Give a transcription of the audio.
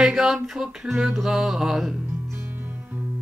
Han forkludrer alt.